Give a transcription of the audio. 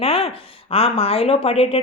ఆ మాయలో పడేటట్టు.